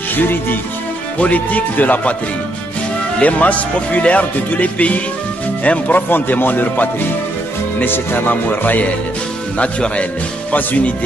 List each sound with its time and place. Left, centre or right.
0.1 s speech: left
1.1 s speech: left
3.2 s speech: left
9.6 s speech: left